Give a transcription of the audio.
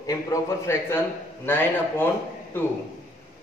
Improper fraction 9/2.